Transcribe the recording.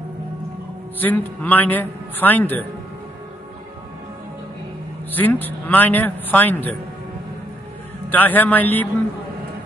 Sind meine Feinde. Sind meine Feinde. Daher, mein Lieben,